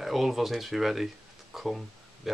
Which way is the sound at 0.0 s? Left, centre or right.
Centre.